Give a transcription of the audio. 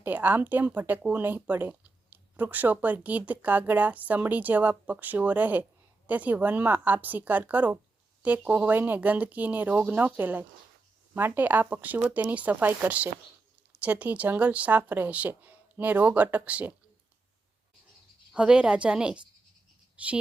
આમ તેમ ભટકવું નહીં પડે. વૃક્ષો પર ગીધ, કાગડા, સમડી જેવા પક્ષીઓ રહે તેથી વનમાં આપ શિકાર કરો તે કોહવાઈને ગંદકી ને રોગ ન ફેલાય. માટે આ પક્ષીઓ તેની સફાઈ કરશે, જેથી જંગલ સાફ રહેશે ને રોગ અટકશે. હવે રાજાને.